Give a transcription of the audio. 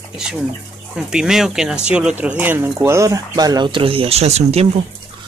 Es un pigmeo que nació el otro día en la incubadora. Va, el otro día, ya hace un tiempo.